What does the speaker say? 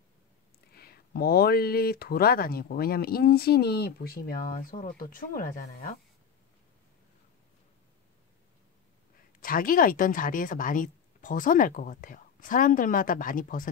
멀리 돌아다니고, 왜냐면 인신이 보시면 서로 또 충을 하잖아요. 자기가 있던 자리에서 많이 벗어날 것 같아요. 사람들마다 많이 벗어날.